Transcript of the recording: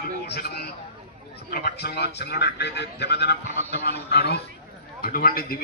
విభూషితం. శుక్లపక్షంలో చంద్రుడు ఎట్లయితే దినదిన ప్రవర్ధమానం ఉంటాడో అటువంటి దివ్య.